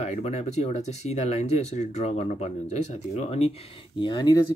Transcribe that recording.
Height बनाएपछि एउटा चाहिँ सिधा लाइन चाहिँ यसरी ड्र गर्नुपर्ने हुन्छ है साथीहरू। अनि यहाँनिर चाहिँ।